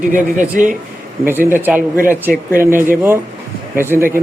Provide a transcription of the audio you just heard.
দিয়ে দিতেছি। মেশিনটা চালু করে চেক করে নিয়ে যাবো মেশিনটা কি।